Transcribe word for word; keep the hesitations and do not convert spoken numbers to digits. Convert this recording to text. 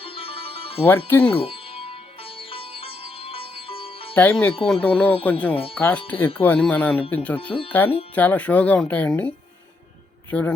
Working time ఎక్కువ ఉండటంలో కొంచెం కాస్ట్ ఎక్కువ అని మనం అనిపించవచ్చు, కానీ చాలా షోగా ఉంటాయండి. చూడండి.